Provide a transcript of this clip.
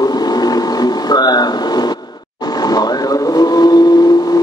Nói.